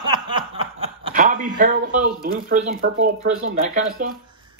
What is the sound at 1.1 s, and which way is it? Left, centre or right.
Speech, right.